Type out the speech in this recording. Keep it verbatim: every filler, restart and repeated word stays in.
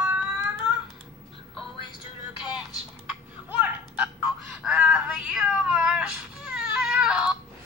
Always do the catch. What? Uh, you must.